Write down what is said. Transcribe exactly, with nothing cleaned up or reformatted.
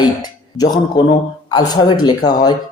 যখন কোনো আলফাবেট লেখা হয়।